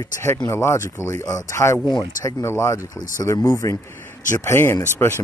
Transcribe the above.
Technologically, Taiwan technologically. So they're moving Japan, especially.